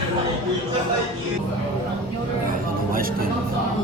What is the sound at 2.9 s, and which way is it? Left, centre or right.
Music, right.